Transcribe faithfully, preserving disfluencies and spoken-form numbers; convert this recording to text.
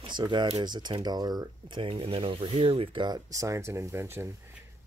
So that is a ten dollar thing. And then over here we've got Science and Invention.